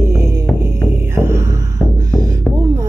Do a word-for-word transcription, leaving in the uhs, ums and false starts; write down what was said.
Ah, oh.